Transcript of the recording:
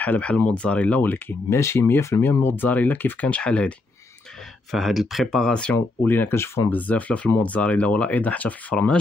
بحال الموتزاريلا، ولكن ماشي 100% موتزاريلا كيف كان شحال هادي. فهاد ال préparation ولينا كنشوفهم بزاف لا في الموتزاريلا ولا أيضا حتى في الفرماج.